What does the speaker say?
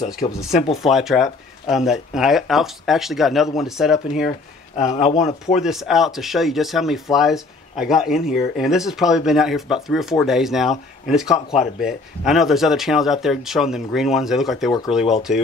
Buzzkills. It's a simple fly trap. And I actually got another one to set up in here. I want to pour this out to show you just how many flies I got in here. And this has probably been out here for about 3 or 4 days now, and it's caught quite a bit. I know there's other channels out there showing them green ones. They look like they work really well too.